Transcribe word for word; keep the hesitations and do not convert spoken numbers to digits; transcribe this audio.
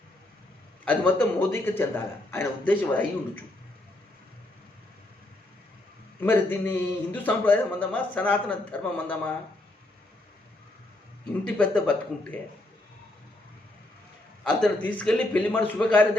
అది మొత్తం మోదీకి చెందాల, ఆయన ఉద్దేశం అది అయి ఉండొచ్చు. మరి దీన్ని హిందూ సంప్రదాయం అందమా, సనాతన ధర్మం అందమా? ఇంటి పెద్ద బతుకుంటే అతను తీసుకెళ్ళి పెళ్లి మన శుభకార్యం.